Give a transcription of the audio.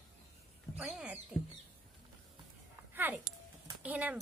ඔය ඇති. හරි. එහෙනම්.